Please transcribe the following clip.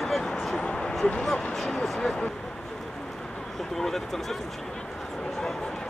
Що була причинно-слідственна. Тобто ви вважаєте це насильством чи ні?